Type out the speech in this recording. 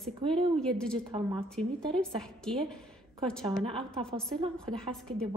square û yê digital multimeter û sehkiyê ka çawana ew tefasîlan xwe hez kir dê.